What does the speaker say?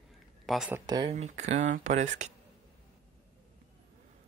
Pasta térmica, parece que.